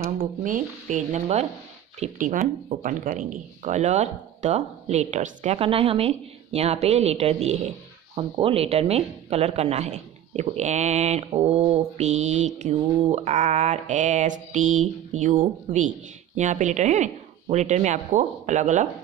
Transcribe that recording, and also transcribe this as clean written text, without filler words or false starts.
हम बुक में page number 51 open करेंगे। Colour the letters. क्या करना है हमें? यहाँ पे लेटर दिए हैं, हमको लेटर में कलर करना है। देखो N O P Q R S T U V, यहाँ पे लेटर है, वो लेटर में आपको अलग अलग।